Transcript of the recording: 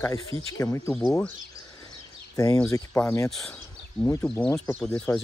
Skyfit, que é muito boa. Tem os equipamentos muito bons para poder fazer.